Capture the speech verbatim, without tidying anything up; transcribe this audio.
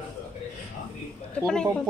Ito pala yung